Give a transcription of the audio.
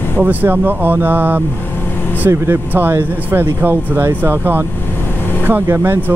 Obviously I'm not on super duper tyres and it's fairly cold today, so I can't go mental.